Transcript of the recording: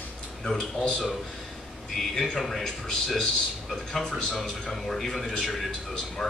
Note also, the income range persists, but the comfort zones become more evenly distributed to those in market.